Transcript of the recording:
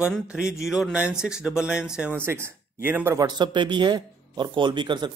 130969976। ये number WhatsApp पे भी है और कॉल भी कर सकते।